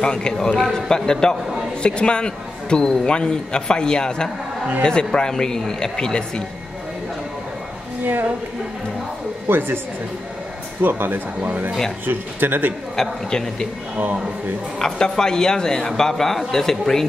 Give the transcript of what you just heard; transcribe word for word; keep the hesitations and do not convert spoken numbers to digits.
Can't get all age. But the dog, six months to one uh, five years, huh? Mm. That's a primary epilepsy. Yeah, okay. Yeah. What is this? သူကဘာလဲဆိုင်ဟိုပါလဲ Yeah. Genetic. Ep- genetic. Oh, okay. After five years and above, uh, there's a brain.